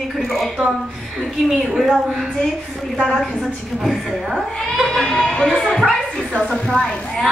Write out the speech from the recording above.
그리고 어떤 느낌이 올라오는지 이따가 계속 지켜봐주세요. 오늘 surprise 있어, surprise.